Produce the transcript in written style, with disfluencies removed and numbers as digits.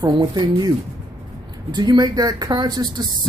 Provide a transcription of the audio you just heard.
From within you. Until you make that conscious decision.